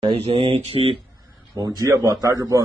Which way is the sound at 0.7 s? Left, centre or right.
Right.